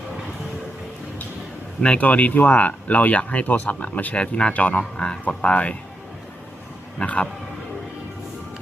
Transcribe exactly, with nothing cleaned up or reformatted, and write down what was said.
ในกรณีที่ว่าเราอยากให้โทรศัพท์มาแชร์ที่หน้าจอเนาะอ่ากดไป นะครับ